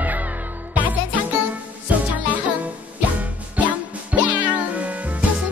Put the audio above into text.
大声唱歌，手枪来哼，